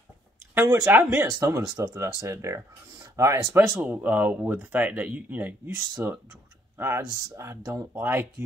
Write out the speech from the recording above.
In which I meant some of the stuff that I said there. All right, especially with the fact that you suck, Georgia. I don't like you.